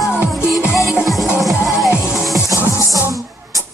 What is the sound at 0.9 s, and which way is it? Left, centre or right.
Music, centre.